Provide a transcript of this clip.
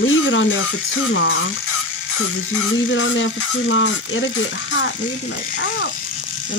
Leave it on there for too long, because if you leave it on there for too long, it'll get hot and you'll be like, ow. And